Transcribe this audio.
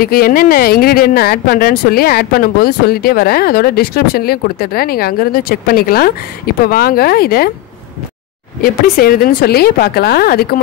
இதுக்கு என்னென்ன இன்க்ரீடியன்ட் நான் ஆட் பண்ணுறேன்னு சொல்லி ஆட் பண்ணும்போது சொல்லிகிட்டே வரேன். அதோட டிஸ்கிரிப்ஷன்லேயும் கொடுத்துட்றேன், நீங்கள் அங்கேருந்து செக் பண்ணிக்கலாம். இப்போ வாங்க இதை எப்படி செய்கிறதுன்னு சொல்லி பார்க்கலாம். அதுக்கு